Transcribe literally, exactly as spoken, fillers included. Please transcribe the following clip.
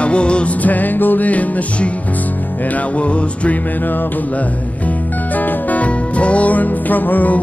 I was tangled in the sheets and I was dreaming of a light pouring from her.